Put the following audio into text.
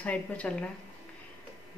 Side पर चल रहा है।